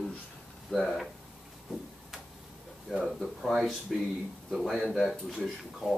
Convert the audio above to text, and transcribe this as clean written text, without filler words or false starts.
That the price be the land acquisition cost.